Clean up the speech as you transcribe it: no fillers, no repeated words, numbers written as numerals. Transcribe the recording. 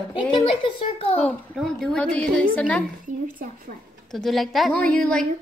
Make it like a circle. Oh, don't do it. How do you do this, anak? To do like that? No, you like.